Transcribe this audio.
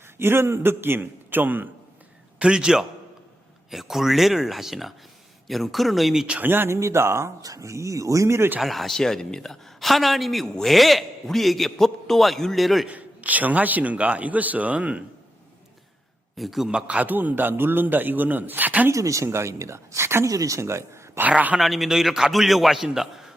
이런 느낌 좀 들죠? 예, 굴레를 하시나. 여러분, 그런 의미 전혀 아닙니다. 이 의미를 잘 아셔야 됩니다. 하나님이 왜 우리에게 법도와 율례를 정하시는가? 이것은 그 막 가둔다, 누른다, 이거는 사탄이 주는 생각입니다. 사탄이 주는 생각이에요. 봐라, 하나님이 너희를 가두려고 하신다.